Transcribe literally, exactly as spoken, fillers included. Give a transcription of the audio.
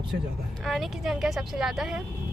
सबसे ज़्यादा है। आने की संख्या सबसे ज़्यादा है।